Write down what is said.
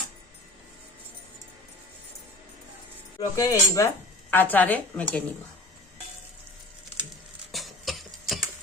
এইবার আচারে মেখে নিব।